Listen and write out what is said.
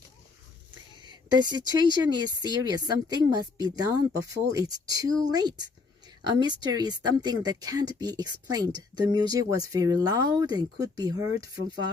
The situation is serious. Something must be done before it's too late. A mystery is something that can't be explained. The music was very loud and could be heard from far.